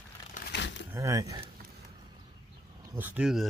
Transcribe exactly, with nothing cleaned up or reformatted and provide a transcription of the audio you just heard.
All right, let's do this.